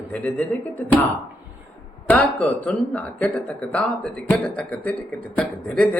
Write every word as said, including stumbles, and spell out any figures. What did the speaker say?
ধেরে ধেরে কেটে ধা তাক থুন্না কেটে তাক তা তেটে কেটে তাক তেটে কেটে তাক ধেরে ধেরে।